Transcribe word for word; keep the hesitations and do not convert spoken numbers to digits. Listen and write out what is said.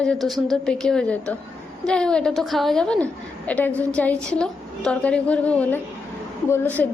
যেত, সুন্দর পেকেও যেত। যাই হোক, এটা তো খাওয়া যাবে না। এটা একজন চাইছিল তরকারি করবে বলে, বললো সে।